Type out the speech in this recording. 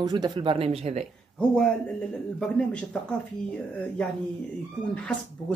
موجودة في البرنامج هذا؟ هو البرنامج الثقافي يعني يكون حسب.